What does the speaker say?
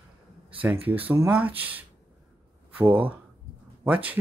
Thank you so much for watching.